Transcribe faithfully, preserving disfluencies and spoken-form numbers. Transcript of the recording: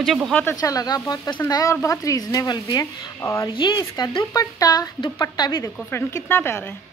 मुझे बहुत अच्छा लगा, बहुत पसंद आया और बहुत रीज़नेबल भी है। और ये इसका दुपट्टा, दुपट्टा भी देखो फ्रेंड कितना प्यारा है।